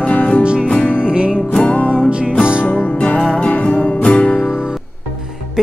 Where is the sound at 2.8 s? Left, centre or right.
Left.